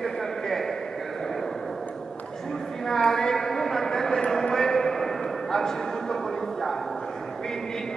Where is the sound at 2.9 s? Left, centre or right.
Centre.